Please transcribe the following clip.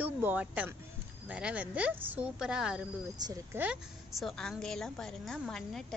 To bottom வர வந்து சூப்பராக அரும்பு வச்சுருக்கு. ஸோ அங்கெல்லாம் பாருங்கள், மண்ணை.